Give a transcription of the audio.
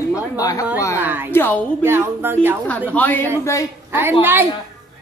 Mới bài hát hoài. Dẫu biết thành thôi em luôn đi. Em đây.